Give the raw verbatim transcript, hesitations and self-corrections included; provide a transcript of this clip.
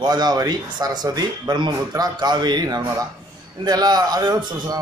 கோதாவரி, சரஸ்வதி, பிரம்மபுத்திரா, காவேரி, நர்மதா. இந்த எல்லா அது.